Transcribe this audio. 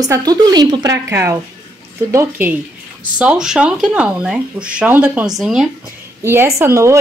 Tá tudo limpo pra cá, ó. Tudo ok. Só o chão que não, né? O chão da cozinha. E essa noite.